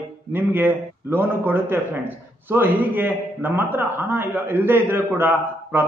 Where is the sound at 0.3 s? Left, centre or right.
Right.